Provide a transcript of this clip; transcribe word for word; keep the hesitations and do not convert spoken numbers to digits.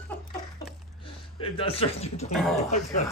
It does start to.